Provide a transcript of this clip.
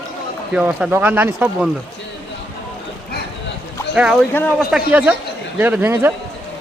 কি অবস্থা, দোকানদানি সব বন্ধ। ওইখানে অবস্থা কি আছে যেখানে ভেঙেছে?